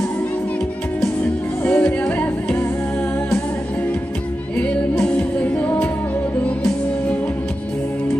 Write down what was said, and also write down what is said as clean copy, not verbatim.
Sobre abrazar el mundo todo.